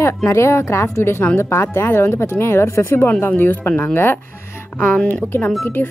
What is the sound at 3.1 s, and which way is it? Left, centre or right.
Speech, left.